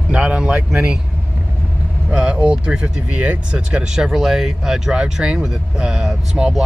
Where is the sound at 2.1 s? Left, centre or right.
Centre.